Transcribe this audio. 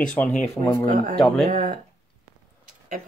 This one here from when we were in Dublin.